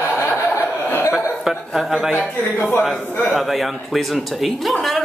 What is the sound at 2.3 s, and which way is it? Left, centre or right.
A man's voice, left.